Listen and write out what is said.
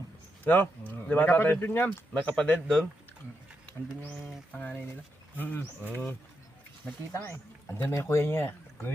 No? Di ba, May kapatid din yan. May kapatid doon? Andun yung panganay nila. Nagkita nga eh. Andun na yung kuya niya.